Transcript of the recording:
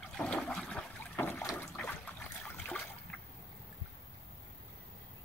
(no speech)